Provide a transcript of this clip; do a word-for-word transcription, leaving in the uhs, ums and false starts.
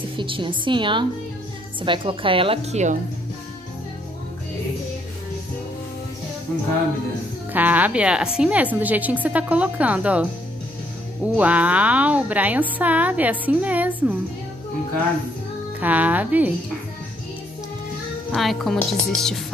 Fitinha assim, ó. Você vai colocar ela aqui, ó. Não cabe, né? Cabe, é assim mesmo, do jeitinho que você tá colocando, ó. Uau, o Brian sabe, é assim mesmo. Não cabe. Cabe. Ai, como desiste.